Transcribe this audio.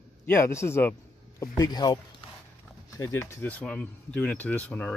Yeah, this is a big help. I did it to this one. I'm doing it to this one already.